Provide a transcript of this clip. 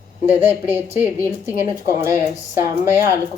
இந்த இதை இப்படி வச்சு இப்படி இழுத்தீங்கன்னு வச்சுக்கோங்களேன், செம்மையாக அழுக்கு.